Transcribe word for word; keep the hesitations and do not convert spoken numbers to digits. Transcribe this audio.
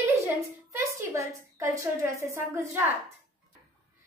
Religions, festivals, cultural dresses of Gujarat.